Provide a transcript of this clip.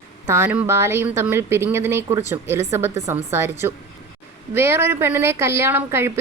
താനും ബാലയും തമ്മിൽ പിരിഞ്ഞതിനെക്കുറിച്ചും എലിസബത്ത് സംസാരിച്ചു. വേറൊരു പെണ്ണിനെ കല്യാണം.